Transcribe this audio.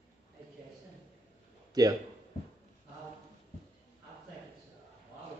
Hey, Jason, Yeah. I think it's a lot of